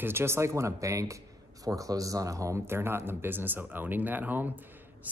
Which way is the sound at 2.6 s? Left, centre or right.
Right.